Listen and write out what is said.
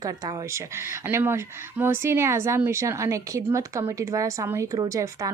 કરતા હોય છે અને મોહસીને આઝમ મિશન અને ખિદમત કમિટી દ્વારા સામૂહિક રોજા ઇફતાર.